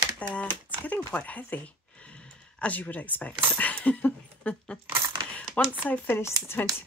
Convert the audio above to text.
There, it's getting quite heavy, as you would expect. Once I finish the 20